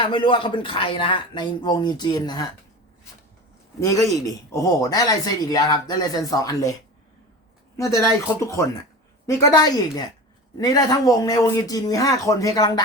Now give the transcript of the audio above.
ไม่รู้ว่าเขาเป็นใครนะฮะ ในวง NewJeans นะฮะ นี่ก็อีกดิ โอ้โห ได้ลายเซ็นอีกแล้วครับ ได้ลายเซ็นสองอันเลย น่าจะได้ครบทุกคนน่ะ นี่ก็ได้อีกเนี่ย นี่ได้ทั้งวงในวง NewJeans มีห้าคนเพลงกำลังดัง